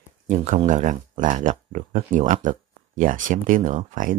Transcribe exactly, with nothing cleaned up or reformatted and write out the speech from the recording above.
Nhưng không ngờ rằng là gặp được rất nhiều áp lực và xém tí nữa phải.